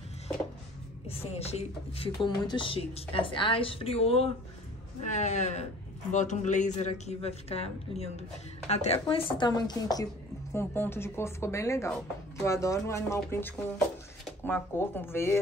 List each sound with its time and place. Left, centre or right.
1.0 s speech: left